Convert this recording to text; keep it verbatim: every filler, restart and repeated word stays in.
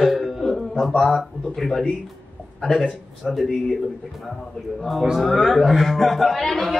Dampak untuk pribadi ada gak sih? Misalkan jadi lebih terkenal atau gimana? Oh. Misalnya gitu. Gimana nih?